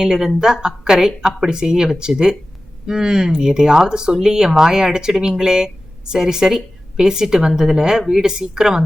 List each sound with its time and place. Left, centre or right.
0.0 s speech: centre